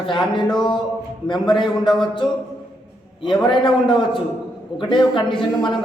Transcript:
ఫ్యామిలీలో మెంబర్ అయి ఉండవచ్చు, ఎవరైనా ఉండవచ్చు. ఒకటే కండిషన్ మనం.